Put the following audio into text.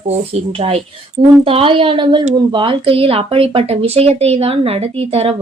போகின்றாய். உன் தாயானவள் உன் வாழ்க்கையில் அப்படிப்பட்ட விஷயத்தை தான் நடத்தி தர.